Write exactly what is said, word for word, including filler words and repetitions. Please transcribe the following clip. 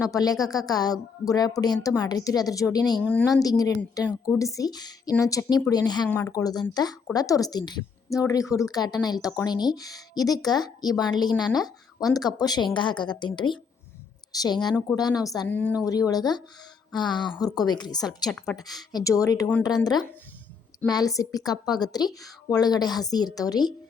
ನಾವು ಪಲ್ಯಕ್ಕೆ ಹಾಕಕ್ಕೆ ಗುರೆಳ್ಳು ಪುಡಿ ಅಂತೂ ಮಾಡಿರ್ತೀವಿ ರೀ. ಅದ್ರ ಜೋಡಿನೇ ಇನ್ನೊಂದು ಇಂಗ್ರೀಡಿಯೆಂಟ್ ಕೂಡಿಸಿ ಇನ್ನೊಂದು ಚಟ್ನಿ ಪುಡಿಯನ್ನು ಹೆಂಗೆ ಮಾಡ್ಕೊಳ್ಳೋದಂತ ಕೂಡ ತೋರಿಸ್ತೀನಿ ರೀ. ನೋಡಿರಿ, ಹುರಿದ ಕಾಟನ ಇಲ್ಲಿ ತೊಗೊಂಡೀನಿ. ಇದಕ್ಕೆ ಈ ಬಾಣ್ಲಿಗೆ ನಾನು ಒಂದು ಕಪ್ಪು ಶೇಂಗಾ ಹಾಕಾಕತ್ತೀನಿ ರೀ. ಶೇಂಗಾನು ಕೂಡ ನಾವು ಸಣ್ಣ ಉರಿ ಒಳಗೆ ಹುರ್ಕೋಬೇಕು ರೀ. ಸ್ವಲ್ಪ ಚಟ್ಪಟ್ ಜೋರು ಇಟ್ಕೊಂಡ್ರಂದ್ರೆ ಮ್ಯಾಲೆ ಸಿಪ್ಪೆ ಕಪ್ಪಾಗತ್ತೆ ರೀ, ಒಳಗಡೆ ಹಸಿ ಇರ್ತಾವೆ ರೀ.